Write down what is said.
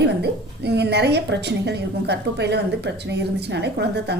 வந்து நிறைய பிரச்சனைகள் இருக்கும். கர்ப்பப்பையில் வந்து பிரச்சனை இருந்துச்சுனாலே குழந்தை.